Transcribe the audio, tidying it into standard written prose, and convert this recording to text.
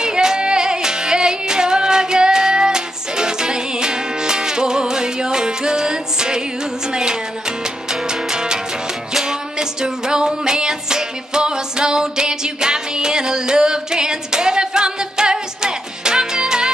Yeah, you're a good salesman. Boy, you're a good salesman. You're Mr. Romance, take me for a slow dance. You got me in a love trance, baby, from the first glance. How could I?